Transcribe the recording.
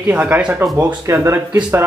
कि हकाई set top box के अंदर किस तरह।